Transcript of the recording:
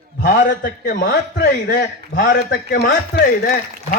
ಭಾರತಕ್ಕೆ ಮಾತ್ರ ಇದೆ, ಭಾರತಕ್ಕೆ ಮಾತ್ರ ಇದೆ.